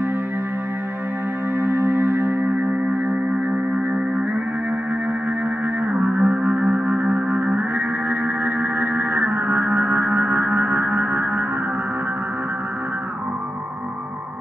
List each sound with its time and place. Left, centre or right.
1.6 s music: right
5.9 s music: right